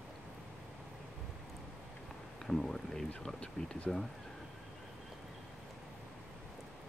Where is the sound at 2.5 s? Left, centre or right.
Centre.